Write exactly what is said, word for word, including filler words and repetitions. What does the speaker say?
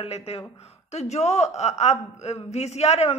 लेते हो। तो जो आप V C R एवं।